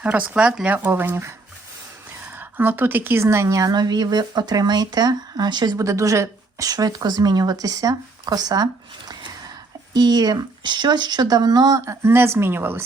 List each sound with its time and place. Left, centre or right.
0.0 s speech: centre
0.8 s speech: right
5.7 s speech: right
11.9 s a woman's voice: right